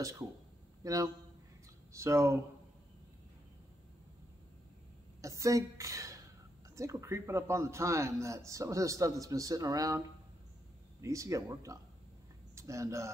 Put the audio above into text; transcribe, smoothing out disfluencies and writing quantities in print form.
That's cool, you know? So I think we're creeping up on the time that some of this stuff that's been sitting around needs to get worked on. And